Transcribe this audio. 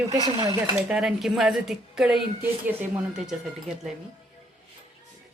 कशामुळे घेतलाय? कारण की माझं ते कढई तेच येते म्हणून त्याच्यासाठी घेतलाय मी.